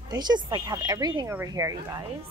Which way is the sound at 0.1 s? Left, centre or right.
Centre.